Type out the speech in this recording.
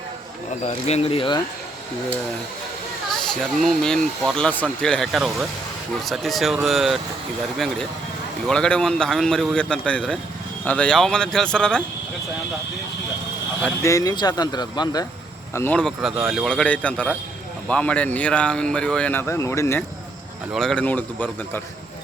ಅದು ಅರ್ಬಿ ಅಂಗಡಿ ಇದು ಶರಣು ಮೇನ್ ಪಾರ್ಲರ್ಸ್ ಅಂತೇಳಿ ಹಾಕ್ಯಾರ ಅವರು. ಇವ್ರು ಸತೀಶ್ ಅವರು. ಇದು ಅರ್ಬಿ ಅಂಗಡಿ. ಇಲ್ಲಿ ಒಳಗಡೆ ಒಂದು ಹಾವಿನ ಮರಿ ಹೋಗೈತೆ ಅಂತಂದಿದ್ರೆ ಅದು ಯಾವ ಬಂದಂತ ಹೇಳಿ ಸರ್? ಅದು 15 ನಿಮಿಷ ಆತಂತ್ರಿ ಅದು ಬಂದು. ಅದು ನೋಡ್ಬೇಕ್ರಿ, ಅದು ಅಲ್ಲಿ ಒಳಗಡೆ ಐತೆ ಅಂತಾರೆ. ಬಾ ಮಾಡಿ ನೀರು ಹಾವಿನ ಮರಿಯೋ ಏನದ ನೋಡಿದ್ನೆ, ಅಲ್ಲಿ ಒಳಗಡೆ ನೋಡಿದ್ದು ಬರುದಂತಾರೆ.